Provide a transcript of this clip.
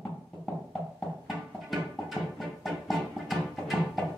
(no speech)